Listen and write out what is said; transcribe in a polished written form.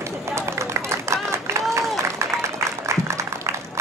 Good job, Joel!